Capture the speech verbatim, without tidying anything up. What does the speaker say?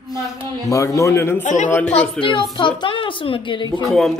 Magnolia'nın son Anne bu halini gösteriyorum patlıyor. size. Patlamaması mı gerekiyor? Bu kıvamda.